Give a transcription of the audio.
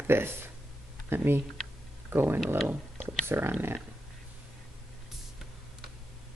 This. Let me go in a little closer on that.